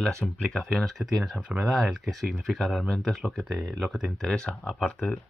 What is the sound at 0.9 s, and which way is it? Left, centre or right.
Speech, centre.